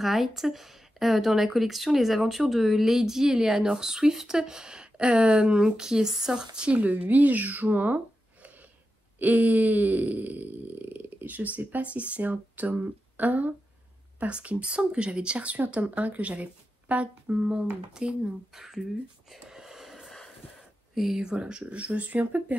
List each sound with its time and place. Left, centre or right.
0.0 s speech: centre; by 8.5 s right
9.2 s a sound: right
12.8 s speech: right; by 18.6 s centre
18.6 s speech: centre
19.4 s a sound: centre
20.9 s speech: centre
21.3 s speech: right